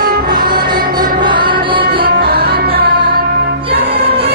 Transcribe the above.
भारत भाग्य विधाता। जय।